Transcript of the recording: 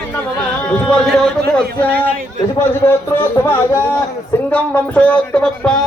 ఋషిపర్షిగోత్రోద్భవస్య ఋషిపర్షిగోత్రోద్భవాయ Singam వంశోత్తమ.